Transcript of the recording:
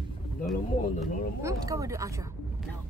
No lo mundo, no lo mundo. Come do Asha. No.